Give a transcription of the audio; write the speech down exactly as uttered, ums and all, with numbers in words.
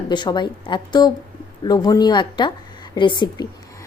সবাই, এত লোভনীয় একটা রেসিপি।